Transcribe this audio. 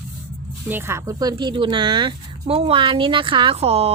เนี่ยค่ะ เพื่อนๆพี่ดูนะ เมื่อวานนี้นะคะขอ